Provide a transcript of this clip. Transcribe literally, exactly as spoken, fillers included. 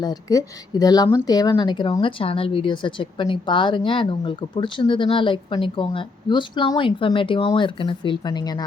இருக்குது. இதெல்லாமும் தேவைன்னு நினைக்கிறவங்க சேனல் வீடியோஸை செக் பண்ணி பாருங்கள். அண்ட் உங்களுக்கு பிடிச்சிருந்ததுன்னா லைக் பண்ணிக்கோங்க. யூஸ்ஃபுல்லாகவும் இன்ஃபர்மேட்டிவாகவும் இருக்குன்னு ஃபீல் பண்ணிங்கன்னா.